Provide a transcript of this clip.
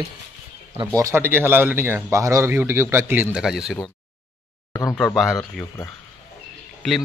ମାନେ ବର୍ଷା ଟିକେ ହେଲା ବେଲେ ନିକେ ବାହାରର ଭ୍ୟୁ ଟିକେ ପୁରା କ୍ଲିନ୍ ଦେଖାଯିସି। ଦେଖୁନ୍, ପୁରା ବାହାରର ଭ୍ୟୁ ପୁରା କ୍ଲିନ୍।